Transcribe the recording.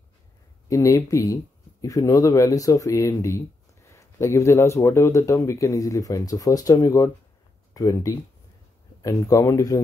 In AP, if you know the values of A and D, like if they ask whatever the term, we can easily find. So first term you got 20 and common difference.